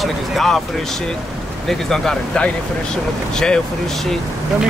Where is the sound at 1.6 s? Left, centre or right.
Centre.